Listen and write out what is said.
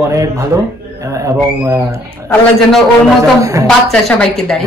অনেক ভালো এবং আল্লাহ যেন ওর মতো বাচ্চা সবাইকে দেয়।